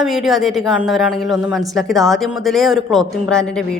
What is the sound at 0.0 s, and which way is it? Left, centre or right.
Speech, centre.